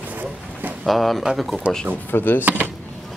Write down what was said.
I have a quick question. For this,